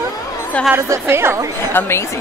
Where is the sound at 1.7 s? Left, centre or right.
Left.